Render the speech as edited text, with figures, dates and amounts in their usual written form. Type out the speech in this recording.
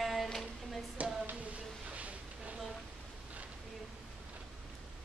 And it makes a good look for you.